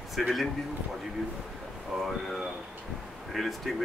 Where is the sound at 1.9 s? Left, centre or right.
Centre.